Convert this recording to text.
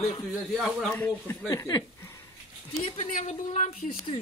Lichtjes, dat is jou allemaal opgeflikkerd. Die hebben een heleboel lampjes thuis.